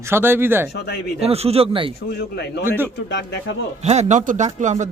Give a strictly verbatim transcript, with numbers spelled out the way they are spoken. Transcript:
সদাই বিদায়, সদাই বিদায়, কোনো সুযোগ নাই। সুযোগ নাই। নরের একটু ডাক দেখাবো? হ্যাঁ, নর তো ডাকলো আমরা।